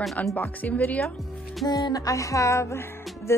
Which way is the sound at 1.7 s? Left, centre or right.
Left.